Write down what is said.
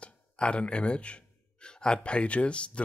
Add an image, add pages,